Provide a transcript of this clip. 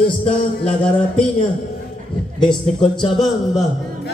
Está la garapiña desde Cochabamba.